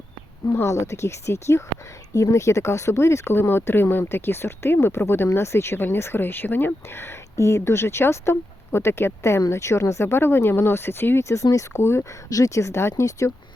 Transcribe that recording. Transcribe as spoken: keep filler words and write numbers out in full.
Мало таких стійких, і в них є така особливість, коли ми отримуємо такі сорти, ми проводимо насичувальне схрещування, і дуже часто отаке темне чорне забарвлення, воно асоціюється з низькою життєздатністю.